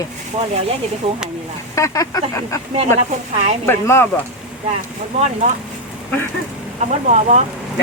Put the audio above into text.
บ่แล้วยายเฮ็ดไปส่งให้นี่ล่ะ แม่ก็รับคนขายแม่ เบิดหม้อบ่ จ้ะหมดหม้อนี่เนาะเอาหมดหม้อบ่